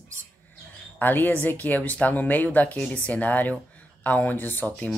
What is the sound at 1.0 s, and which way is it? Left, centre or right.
Speech, left.